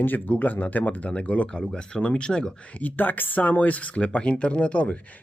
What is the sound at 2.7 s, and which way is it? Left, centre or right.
Speech, left.